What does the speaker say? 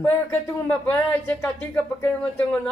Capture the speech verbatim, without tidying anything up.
Pero es que tú me paras y se castiga porque yo no tengo nada.